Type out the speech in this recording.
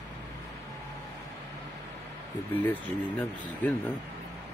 Belli Ǧnina bezgen, ha?